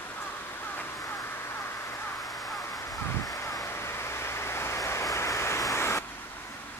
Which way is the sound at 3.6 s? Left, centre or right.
Left.